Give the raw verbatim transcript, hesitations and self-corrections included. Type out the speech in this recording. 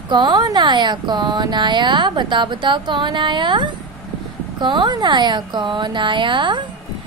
कौन आया कौन आया, बताओ बताओ कौन आया, कौन आया कौन आया?